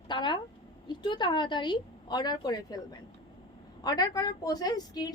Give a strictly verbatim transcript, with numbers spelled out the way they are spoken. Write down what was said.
তারা একটু তাড়াতাড়ি অর্ডার করে ফেলবেন। অর্ডার করার প্রসেস স্ক্রিন।